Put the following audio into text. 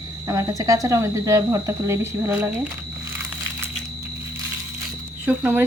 আমার কাছে কাঁচা টমেটো ভর্তা করলে বেশি ভালো লাগে। শুকনো মরিচ।